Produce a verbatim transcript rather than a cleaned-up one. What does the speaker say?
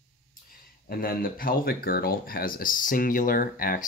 And then the pelvic girdle has a singular axis.